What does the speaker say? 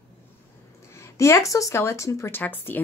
The exoskeleton protects the